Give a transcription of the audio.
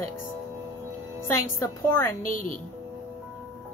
Saints, the poor and needy.